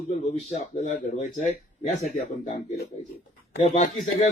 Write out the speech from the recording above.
उज्ज्वल भविष्य आपल्याला घडवायचं आहे, यासाठी आपण काम केलं पाहिजे. या बाकी सगळ्या.